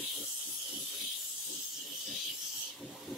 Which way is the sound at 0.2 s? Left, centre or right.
Centre.